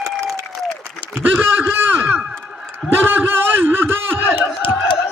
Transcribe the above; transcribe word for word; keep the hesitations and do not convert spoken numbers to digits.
Bubagra! Bubagra ayuk lokthung!